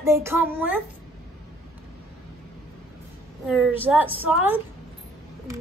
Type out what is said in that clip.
They come with. There's that side.